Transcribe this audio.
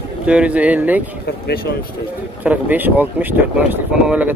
450 45 64. 45 64. Mana shu telefon nomerlarga.